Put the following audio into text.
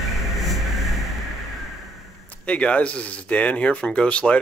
Hey guys, this is Dan here from Ghost Lighting.